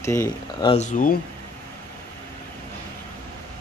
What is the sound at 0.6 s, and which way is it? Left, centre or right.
Speech, left.